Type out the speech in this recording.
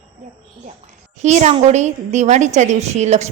ही रांगोळी दिवाळीच्या दिवशी लक्ष्मी.